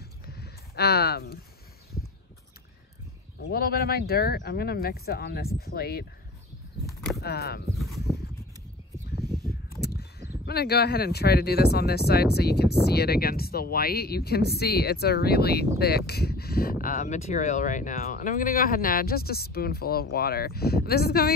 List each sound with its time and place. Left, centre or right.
0.4 s speech: left
3.3 s speech: left
7.2 s speech: left
9.8 s a sound: left
10.4 s speech: left